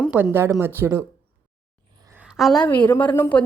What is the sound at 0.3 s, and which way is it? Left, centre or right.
Speech, right.